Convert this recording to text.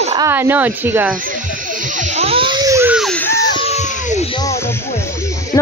Ah, no, chicas. Ay, no, no puedo.